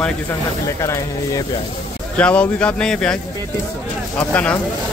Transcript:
हमारे किसान साथी लेकर आए हैं ये प्याज। क्या भाव बिका आपने ये प्याज? 3500। आपका नाम?